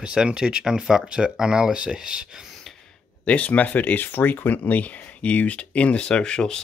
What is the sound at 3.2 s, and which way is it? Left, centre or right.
Speech, left.